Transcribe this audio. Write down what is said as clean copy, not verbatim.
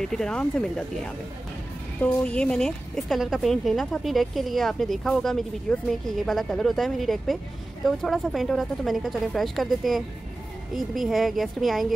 Related आराम से मिल जाती है यहाँ पे। तो ये मैंने इस कलर का पेंट लेना था अपनी डेक के लिए। आपने देखा होगा मेरी वीडियोस में कि ये वाला कलर होता है मेरी डेक पे। तो थोड़ा सा पेंट हो रहा था तो मैंने कहा चलें फ्रेश कर देते हैं, ईद भी है, गेस्ट भी आएंगे।